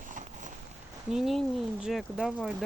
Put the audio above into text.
Ні-ні-ні, Джек, давай.